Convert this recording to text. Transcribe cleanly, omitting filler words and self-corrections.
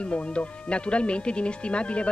Mondo, naturalmente di inestimabile valore.